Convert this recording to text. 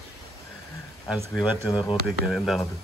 Unscreen പറ്റുന്ന റോട്ടിക്ക് എന്താണത്?